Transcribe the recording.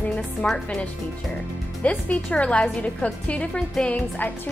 The SmartFinish feature. This feature allows you to cook two different things at two